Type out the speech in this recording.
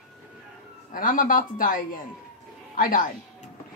And I'm about to die again. I died.